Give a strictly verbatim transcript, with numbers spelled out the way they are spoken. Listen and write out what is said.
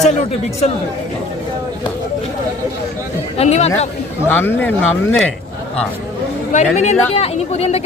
Salute, big salute. നന്ദി മാത്രം. നന്ദി, നന്ദി. ആ. വരുമ്പോ ഇനി എന്തൊക്കെയാ, ഇനി പുതിയ എന്തൊക്കെയാ?